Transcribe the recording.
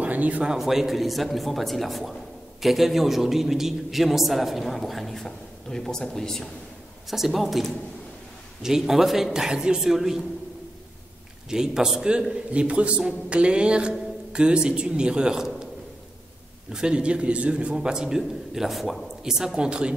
Hanifa voyait que les actes ne font partie de la foi. Quelqu'un vient aujourd'hui et nous dit, j'ai mon salaf, l'imam Abu Hanifa, donc je prends sa position. Ça c'est batil. On va faire un tahdhir sur lui. Parce que les preuves sont claires que c'est une erreur. Le fait de dire que les œuvres ne font pas partie de la foi. Et ça contredit.